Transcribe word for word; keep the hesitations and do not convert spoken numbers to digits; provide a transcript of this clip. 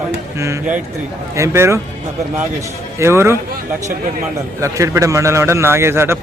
ఉమ్. Eight three. ఏం పేరు? నా పేరు నాగేష్. ఏ ఊరు? లక్సెట్టిపేట మండల్. లక్సెట్టిపేట మండలం అంటే నాగేశ్ అట.